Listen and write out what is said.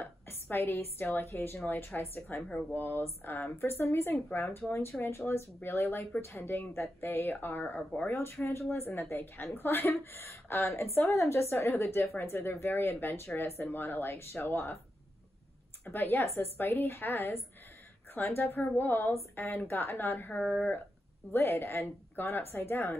Spidey still occasionally tries to climb her walls. For some reason, ground-dwelling tarantulas really like pretending that they are arboreal tarantulas and that they can climb. And some of them just don't know the difference, or they're very adventurous and want to like show off. But yeah, so Spidey has climbed up her walls and gotten on her lid and gone upside down.